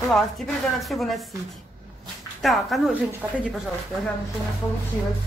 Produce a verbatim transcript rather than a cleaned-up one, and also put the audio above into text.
Класс, теперь надо все выносить. Так, а ну, Женечка, отойди, пожалуйста, я гляну, что у нас получилось.